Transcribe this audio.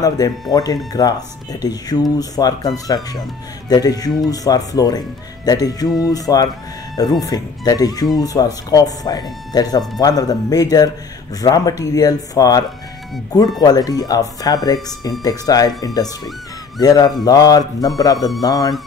Of the important grass that is used for construction, that is used for flooring, that is used for roofing, that is used for scaffolding. That is one of the major raw material for good quality of fabrics in textile industry. There are large number of the non.